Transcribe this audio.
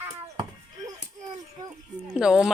No.